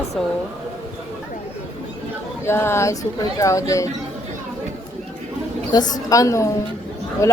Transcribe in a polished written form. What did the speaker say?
So, yeah, it's super crowded. Tapos, ano, wala.